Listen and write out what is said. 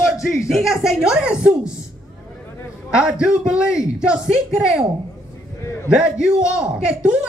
Lord Jesus, Diga, Señor Jesús, I do believe yo sí creo that you are que tú